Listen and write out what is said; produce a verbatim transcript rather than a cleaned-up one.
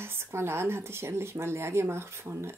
Squalan hatte ich endlich mal leer gemacht von